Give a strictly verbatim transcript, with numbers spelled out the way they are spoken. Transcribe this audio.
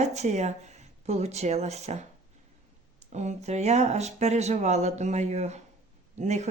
Получилася. От, я аж переживала, думаю, не.